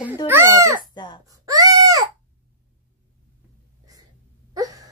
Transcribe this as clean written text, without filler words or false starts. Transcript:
곰돌이 어딨어?